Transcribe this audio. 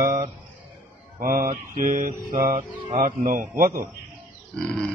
4, 5, 6, 7, 8, 9 हुआ तो।